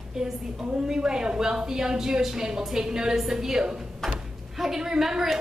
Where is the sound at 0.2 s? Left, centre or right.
Centre.